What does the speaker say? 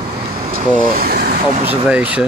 For observation.